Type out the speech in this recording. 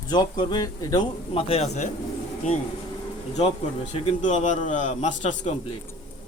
Job করবে এটাও মাথায় আছে। জব করবে সে, কিন্তু আবার মাস্টার্স কমপ্লিট।